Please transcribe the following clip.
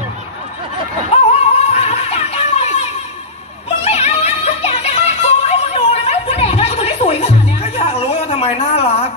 โอ้โหถามจังเลย มึงไม่เอาทุกอย่างในบ้านกูให้มึงดูเลยไหมกูแดกอะไรกูถึงได้สวยขนาดเนี้ย ก็อยากรู้ว่าทำไมน่ารัก